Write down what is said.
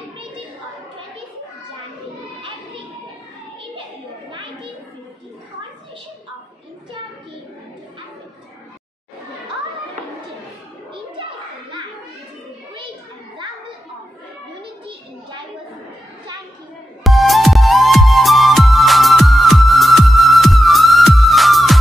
Celebrated on 26th January every year. In the year 1950, Constitution of India came into effect. We all are Indians. India is a land which is a great example of unity in diversity. Thank you.